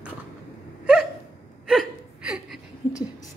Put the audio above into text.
Just.